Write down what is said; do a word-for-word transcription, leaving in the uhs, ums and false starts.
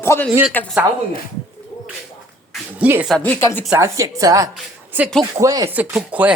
เพราะมันมีการศึกษามึงอะ เหี้ยสัตว์มีการศึกษาเสกษาเสกทุกแควเสกทุกแคว